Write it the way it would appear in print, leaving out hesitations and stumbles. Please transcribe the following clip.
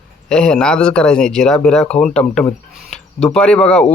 हे हे नादच करायचं नाही. जिरा बिरा खाऊन टमटमीत. दुपारी बघा.